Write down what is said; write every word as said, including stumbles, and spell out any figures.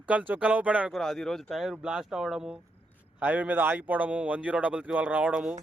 చుక్కలు చుక్కలు పడి అనుకోరా. అది ఈరోజు టైర్ బ్లాస్ట్ అవ్వడము, హైవే మీద ఆగిపోవడము, one zero double three వాళ్ళు రావడము.